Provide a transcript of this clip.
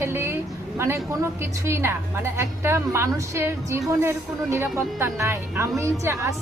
মানে কোনো কিছুই না, মানে একটা মানুষের জীবনের কোনো নিরাপত্তা নাই। আমি যে আজ